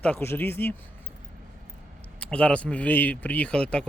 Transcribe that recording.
Також різні. Зараз ми приїхали також.